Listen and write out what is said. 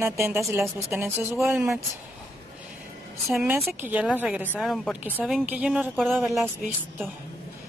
Atentas y las buscan en sus Walmarts. Se me hace que ya las regresaron porque saben que yo no recuerdo haberlas visto.